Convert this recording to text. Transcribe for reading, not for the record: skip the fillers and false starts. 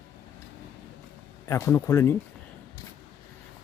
এখনও খোলেনি।